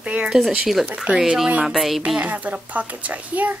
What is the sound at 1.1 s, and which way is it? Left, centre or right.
Speech, centre.